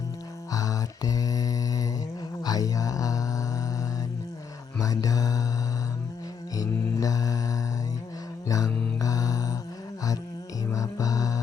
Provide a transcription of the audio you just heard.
Ate, Ayaan, Madam, Inday, Langga, at iba pa.